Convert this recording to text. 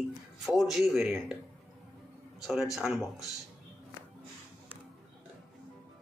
4G variant. So let's unbox.